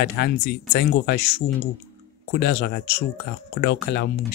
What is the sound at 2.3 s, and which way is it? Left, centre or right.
Speech, left.